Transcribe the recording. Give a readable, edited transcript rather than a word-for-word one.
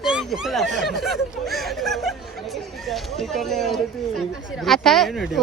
आता.